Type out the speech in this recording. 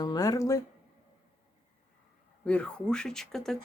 Замерли. Верхушечка така.